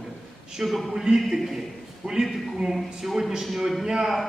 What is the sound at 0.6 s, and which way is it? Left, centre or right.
Speech, centre.